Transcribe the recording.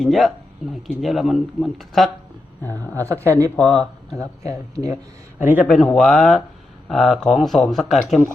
กินเยอะนะกินเยอะแล้วมันคักเอาสักแค่นี้พอนะครับ แค่นี้อันนี้จะเป็นหัว ของโสมสกัดเข้ม